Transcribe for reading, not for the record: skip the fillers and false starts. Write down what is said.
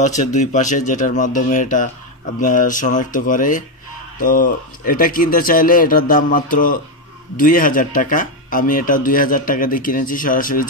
আছে দুই পাশে, যেটার মাধ্যমে এটা আপনার শনাক্ত করে। তো এটা কিনতে চাইলে এটার দাম মাত্র 2000 টাকা। আমি এটা 2000 টাকা দিয়ে কিনেছি সরাসরি।